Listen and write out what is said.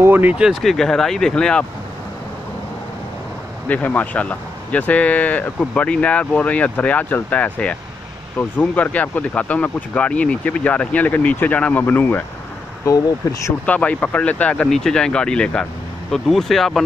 वो नीचे इसकी गहराई देख लें आप, देखें माशाल्लाह, जैसे कोई बड़ी नहर बोल रही है, दरिया चलता है ऐसे है। तो जूम करके आपको दिखाता हूँ मैं, कुछ गाड़ियाँ नीचे भी जा रही हैं लेकिन नीचे जाना ममनू है, तो वो फिर शुरता भाई पकड़ लेता है अगर नीचे जाएँ गाड़ी लेकर। तो दूर से आप।